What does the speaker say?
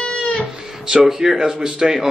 So here, as we stay